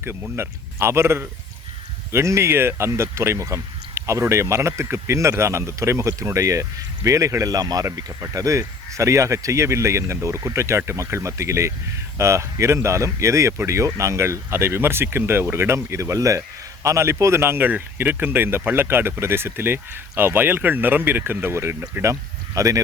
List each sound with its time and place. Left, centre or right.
0.3 s speech: right
8.2 s speech: right
22.0 s speech: right